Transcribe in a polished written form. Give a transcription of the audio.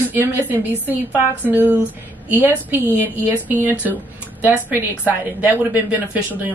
MSNBC, Fox News, ESPN, ESPN2. That's pretty exciting. That would have been beneficial to